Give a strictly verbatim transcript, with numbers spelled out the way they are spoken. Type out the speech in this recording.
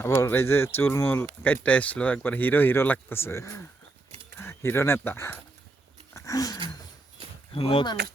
আবার এই যে চুলমুল কাইটটা আসলো, একবার হিরো হিরো লাগতেছে, হিরো নেতা। মুখ। মানুষ।